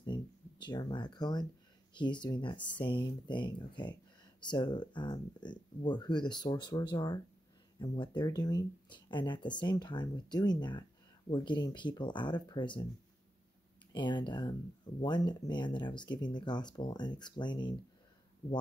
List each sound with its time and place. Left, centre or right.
0.0 s a sound: centre
2.0 s speech: centre
13.9 s speech: centre